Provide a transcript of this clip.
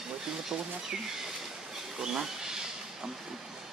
មួយទីម៉ូតូមកទីកូនណាអំ។